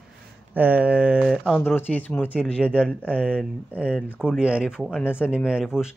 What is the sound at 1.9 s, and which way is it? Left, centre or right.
Speech, left.